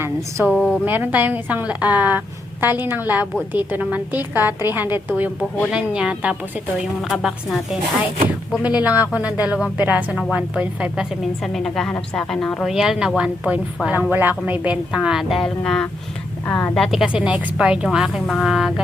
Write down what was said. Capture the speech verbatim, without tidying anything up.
So, meron tayong isang uh, tali ng labo dito ng mantika, three hundred two yung puhunan niya. Tapos ito, yung nakabox natin ay bumili lang ako ng dalawang piraso ng one point five kasi minsan may naghahanap sa akin ng Royal na one point five. Lang wala akong may benta nga dahil nga uh, dati kasi na-expired yung aking mga